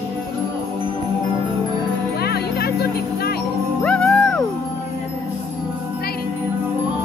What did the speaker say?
Wow, you guys look excited. Woohoo! Exciting.